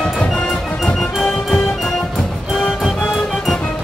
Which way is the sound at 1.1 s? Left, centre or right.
Centre.